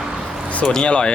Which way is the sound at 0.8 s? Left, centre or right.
Left.